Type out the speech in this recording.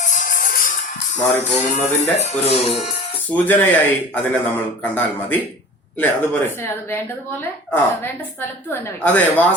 മാറിപ്പോകുന്നതിന്റെ ഒരു സൂചനയായി അതിനെ നമ്മൾ കണ്ടാൽ മതി, അല്ലെ? അതുപോലെ പക്ഷെ അത് വേണ്ടതുപോലെ വേണ്ട സ്ഥലത്ത് തന്നെ വെക്കണം. അതെ.